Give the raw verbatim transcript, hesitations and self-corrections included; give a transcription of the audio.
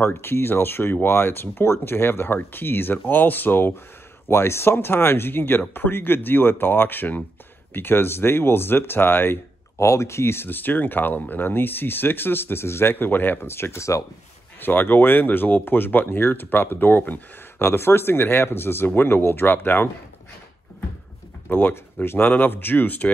Hard keys, and I'll show you why it's important to have the hard keys, and also why sometimes you can get a pretty good deal at the auction because they will zip tie all the keys to the steering column. And on these C sixes, this is exactly what happens. Check this out. So I go in, there's a little push button here to prop the door open. Now, the first thing that happens is the window will drop down. But look, there's not enough juice to